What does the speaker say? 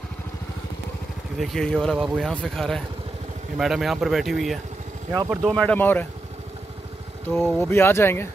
देखिए ये वाला बाबू यहाँ से खा रहा है, ये मैडम यहाँ पर बैठी हुई है, यहाँ पर दो मैडम और हैं तो वो भी आ जाएंगे।